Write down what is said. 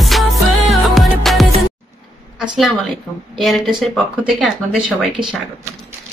আসসালামু আলাইকুম, এআরএসের পক্ষ থেকে আপনাদের সবাইকে স্বাগত।